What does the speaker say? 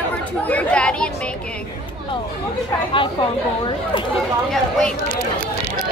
Number 2, your daddy in making. Oh, iPhone board. Yeah, wait.